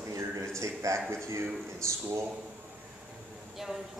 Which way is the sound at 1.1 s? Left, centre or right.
Right.